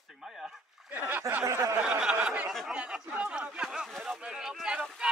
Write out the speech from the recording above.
Zeg maar ja. Let op, let op, let op.